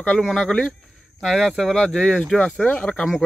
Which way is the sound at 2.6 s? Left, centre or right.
Centre.